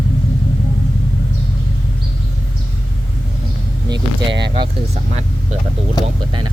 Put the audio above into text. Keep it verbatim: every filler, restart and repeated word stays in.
มีกุญแจก็คือสามารถเปิดประตูล้วงเปิดได้นะ